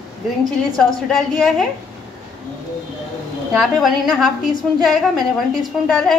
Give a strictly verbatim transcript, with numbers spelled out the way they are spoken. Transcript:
Green chilli sauce डाल दिया है। यहाँ पे one and half teaspoon जाएगा, मैंने वन टीस्पून डाला है।